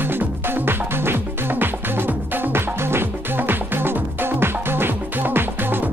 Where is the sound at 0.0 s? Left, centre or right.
Right.